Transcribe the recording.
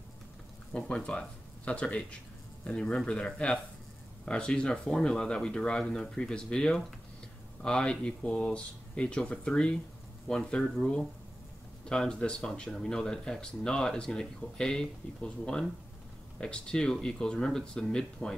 1.5. So that's our h. And then remember that our f, all right, so using our formula that we derived in the previous video, I equals h over 3, 1/3 rule, times this function. And we know that x naught is going to equal a equals 1, x2 equals, remember it's the midpoint.